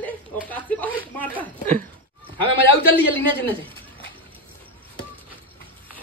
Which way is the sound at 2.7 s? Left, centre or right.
Centre.